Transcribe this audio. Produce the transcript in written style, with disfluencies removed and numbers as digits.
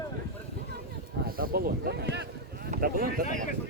А, это Оболонь, да? Это Оболонь, да, там?